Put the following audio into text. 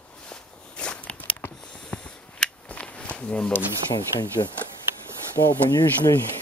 Remember, I'm just trying to change the bulb, and usually